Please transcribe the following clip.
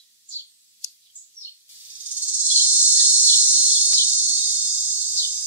(no speech)